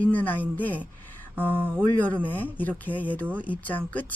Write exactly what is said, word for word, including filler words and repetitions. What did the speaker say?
있는 아이인데 어, 올여름에 이렇게 얘도 잎장 끝이.